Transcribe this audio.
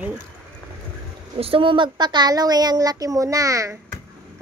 Gusto mo magpakalong ay ang laki mo na.